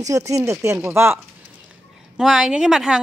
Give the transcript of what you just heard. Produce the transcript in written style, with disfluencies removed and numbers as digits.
Chưa xin được tiền của vợ. Ngoài những cái mặt hàng.